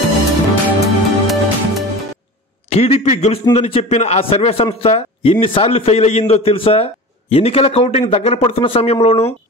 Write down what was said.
TDP గెలుస్తుందని చెప్పిన ఆ సర్వే సంస్థ ఎన్నిసార్లు ఫెయిల్ అయ్యిందో తెలుసా? ఎన్నికల కౌంటింగ్ దగ్గర పడుతున్న సమయంలోనూ